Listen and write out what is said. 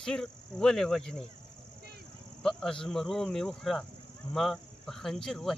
سیر ولې وژنې؟ په ازمرو مې وخوره، ما په خنزیر ولې.